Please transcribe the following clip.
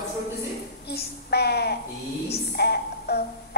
Fruit is it? It's pear. Is a.